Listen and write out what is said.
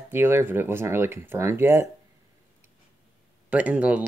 Dealer, but it wasn't really confirmed yet. But in the